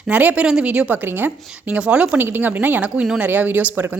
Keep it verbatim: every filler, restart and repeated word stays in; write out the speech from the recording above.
நிறைய பேர் வந்து வீடியோ பார்க்குறீங்க. நீங்கள் ஃபாலோ பண்ணிக்கிட்டீங்க அப்படின்னா எனக்கும் இன்னும் நிறையா வீடியோஸ் போகிறதுக்கு.